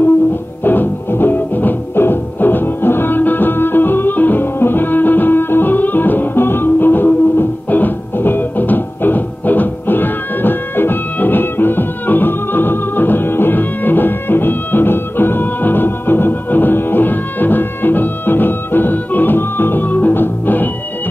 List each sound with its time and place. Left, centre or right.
0.7 s music: left